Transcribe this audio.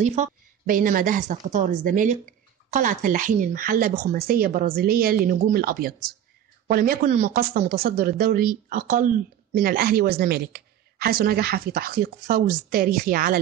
نظيفة، بينما دهس قطار الزمالك قلعة فلاحين المحلة بخماسية برازيلية لنجوم الأبيض. ولم يكن المقاصة متصدر الدوري أقل من الأهلي والزمالك، حيث نجح في تحقيق فوز تاريخي على.